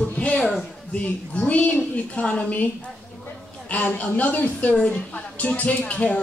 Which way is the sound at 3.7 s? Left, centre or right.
Left.